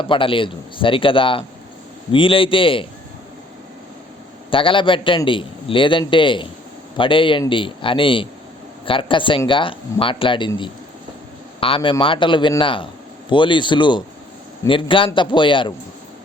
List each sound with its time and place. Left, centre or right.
0.0 s a man's voice: left
4.5 s a man's voice: left
11.6 s a man's voice: left